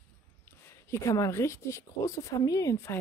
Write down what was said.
Hier kann man richtig große Familienfeiern.